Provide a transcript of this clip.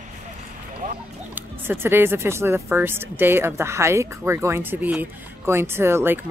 So today is officially the first day of the hike. We're going to be going to Lake